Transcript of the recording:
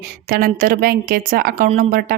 त्यानंतर बँकेचा account number.